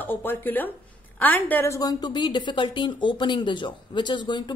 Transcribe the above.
Operculum, and there is going to be difficulty in opening the jaw, which is going to